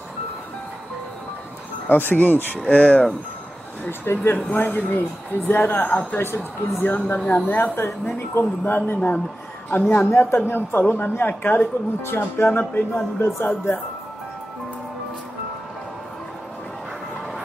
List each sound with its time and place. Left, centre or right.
1.9 s speech: left
4.0 s speech: left
9.7 s speech: left
10.1 s speech: left
11.6 s speech: left
12.4 s speech: left